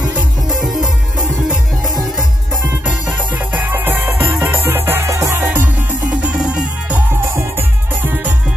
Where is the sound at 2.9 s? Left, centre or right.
Right.